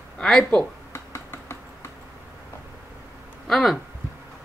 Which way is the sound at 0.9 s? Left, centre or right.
Left.